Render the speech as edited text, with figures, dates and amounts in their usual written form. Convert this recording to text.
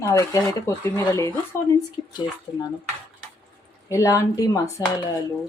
నా దగ్గర అయితే కొత్తిమీర లేదు, సో నేను స్కిప్ చేస్తున్నాను. ఎలాంటి మసాలాలు,